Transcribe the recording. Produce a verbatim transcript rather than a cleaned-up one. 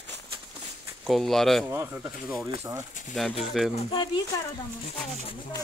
Qolları Soğanı xırda-xırda doğrayırsan. Bir dənə düz deyil. Təbii qar adamı.